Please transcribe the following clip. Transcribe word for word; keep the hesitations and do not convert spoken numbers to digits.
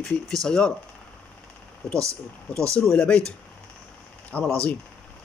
في في سيارة وتوص- وتوصله إلى بيته، عمل عظيم.